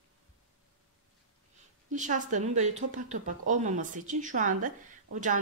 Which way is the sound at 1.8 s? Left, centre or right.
Centre.